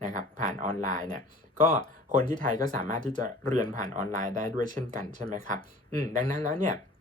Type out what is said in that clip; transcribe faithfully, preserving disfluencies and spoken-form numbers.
นะครับผ่านออนไลน์เนี่ยก็คนที่ไทยก็สามารถที่จะเรียนผ่านออนไลน์ได้ด้วยเช่นกันใช่ไหมครับอืมดังนั้นแล้วเนี่ย